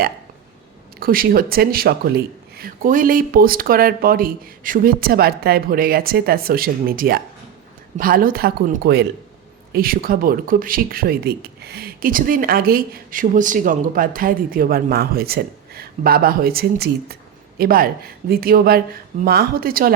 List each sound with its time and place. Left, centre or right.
0.9 s speech: right